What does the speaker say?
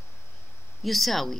يساوي.